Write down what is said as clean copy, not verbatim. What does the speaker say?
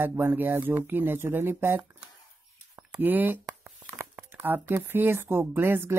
बन गया, जो कि नेचुरली पैक ये आपके फेस को ग्लेज।